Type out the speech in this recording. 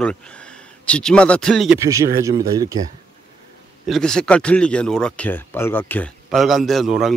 집집마다 틀리게 표시를 해줍니다. 이렇게 색깔 틀리게 노랗게 빨갛게 빨간데 노란.